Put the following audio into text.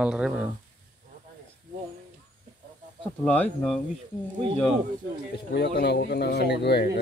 Rem ya. Sebelah nah wis kuwi ya. Wis kuwi kenang-kenangane kowe.